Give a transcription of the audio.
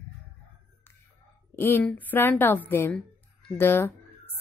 In front of them, the